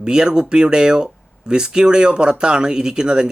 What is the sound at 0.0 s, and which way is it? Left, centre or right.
Speech, centre.